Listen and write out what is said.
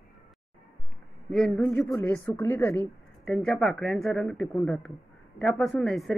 झेंडूची फुले सुकली तरी त्यांच्या पाकळ्यांचा रंग टिकून राहतो. त्यापासून नैसर्गिक.